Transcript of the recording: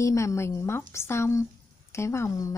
Khi mà mình móc xong cái vòng.